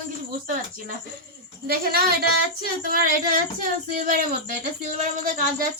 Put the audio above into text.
কিছু বুঝতে পারছি না। দেখে নাও, এটা যাচ্ছে তোমার, এটা যাচ্ছে সিলভারের মধ্যে, এটা সিলভারের মধ্যে কাজ যাচ্ছে।